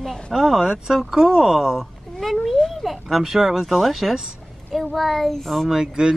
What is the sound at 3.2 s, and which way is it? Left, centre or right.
Speech, centre.